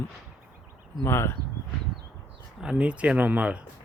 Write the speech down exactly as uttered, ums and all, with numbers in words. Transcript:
માળ, આ નીચેનો માળ.